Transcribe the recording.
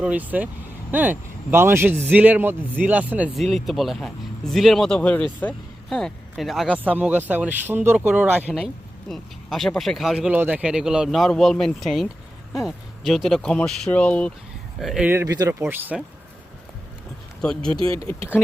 রয়েছে। হ্যাঁ, বাংলাদেশের জিলের মতো, জিল আছে না, জিলই তো বলে, হ্যাঁ, জিলের মতো ভরে রয়েছে। হ্যাঁ, আগাছা মোগাছা মানে সুন্দর করেও রাখে নাই। আশেপাশে ঘাসগুলো দেখেন, এগুলো not well maintained. হ্যাঁ, যেহেতু এটা কমার্শিয়াল এরিয়ার ভিতরে পড়ছে, তো যদি একটুখানি।